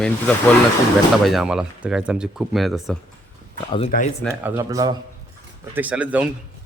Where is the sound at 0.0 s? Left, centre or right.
Centre.